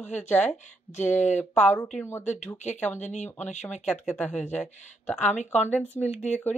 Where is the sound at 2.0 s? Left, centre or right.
Left.